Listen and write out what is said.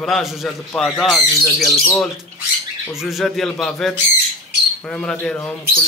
جوج د البادا، جوجه ديال ال gold، وجوجه ديال ال bavette. المهم راه دايرهم كل.